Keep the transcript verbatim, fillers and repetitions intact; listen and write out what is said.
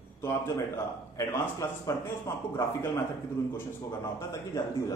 तो आप जब एडवांस क्लासेस पढ़ते हैं उसमें आपको ग्राफिकल मेथड के थ्रू इन क्वेश्चंस को करना होता है ताकि जल्दी हो जाता है।